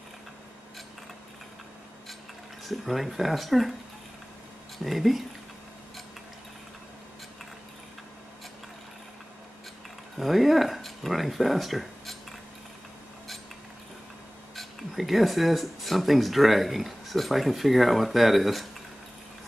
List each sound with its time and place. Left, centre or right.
2.6 s speech: centre
4.7 s speech: centre
10.1 s speech: centre
14.5 s speech: centre